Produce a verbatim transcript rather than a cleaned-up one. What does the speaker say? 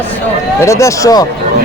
এটা দেড়শো।